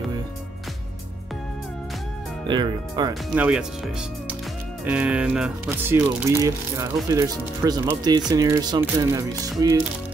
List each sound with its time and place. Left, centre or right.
2.4 s speech: centre
3.4 s speech: centre